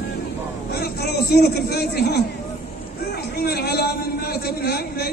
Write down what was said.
ونقرأ سورة الفاتحة ترحما على من مات من هؤلاء.